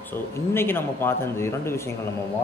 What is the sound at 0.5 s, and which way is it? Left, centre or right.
A man's voice, centre.